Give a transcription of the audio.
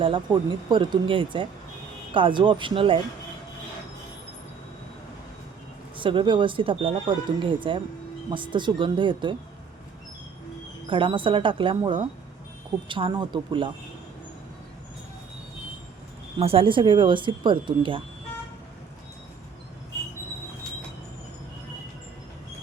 आपल्याला फोडणीत परतून घ्यायचं आहे. काजू ऑप्शनल आहेत. सगळं व्यवस्थित आपल्याला परतून घ्यायचं आहे. मस्त सुगंध येतो आहे. खडा मसाला टाकल्यामुळं खूप छान होतो पुलाव. मसाले सगळे व्यवस्थित परतून घ्या.